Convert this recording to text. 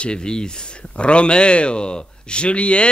Ce vis! Romeo, Juliet!